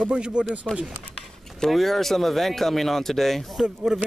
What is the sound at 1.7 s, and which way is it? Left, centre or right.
Speech, centre.